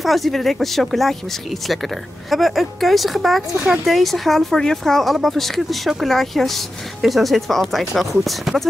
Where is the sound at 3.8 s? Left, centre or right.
Centre.